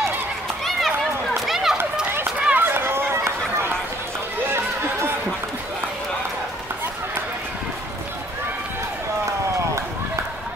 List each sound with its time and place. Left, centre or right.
0.7 s run: centre
2.5 s run: right
4.5 s chatter: right